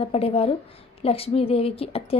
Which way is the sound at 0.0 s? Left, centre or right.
Left.